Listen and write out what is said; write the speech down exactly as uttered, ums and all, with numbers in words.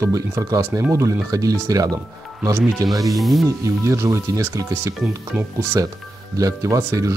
Чтобы инфракрасные модули находились рядом. Нажмите на Rii Mini и удерживайте несколько секунд кнопку Set для активации режима.